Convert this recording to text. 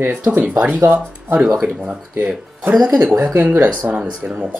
で、特にバリがあるわけでもなくて、これだけで500円ぐらいしそうなんですけども、